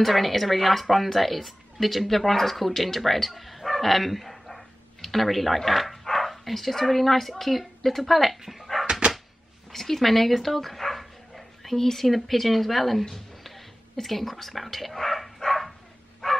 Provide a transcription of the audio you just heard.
In it is a really nice bronzer. It's the bronzer's called Gingerbread, and I really like that. It's just a really nice, cute little palette. Excuse my neighbour's dog. I think he's seen the pigeon as well and is getting cross about it.